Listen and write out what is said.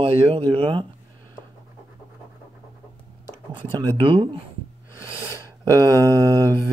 Ailleurs déjà. En fait, il y en a deux.